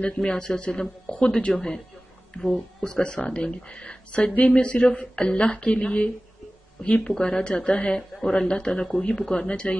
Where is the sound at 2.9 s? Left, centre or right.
Left.